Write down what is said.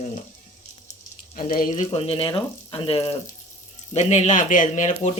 அந்த இது கொஞ்ச நேரம் அந்த வெண்ணெயெல்லாம் அப்படியே அது மேலே கோட்டிங்.